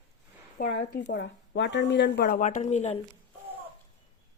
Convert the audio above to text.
পড়া, তুই পড়া, ওয়াটারমেলন পড়া, ওয়াটারমেলন।